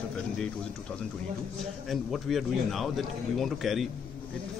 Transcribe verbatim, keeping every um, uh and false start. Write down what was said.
Fair India, it was in two thousand twenty-two, and what we are doing now that we want to carry it.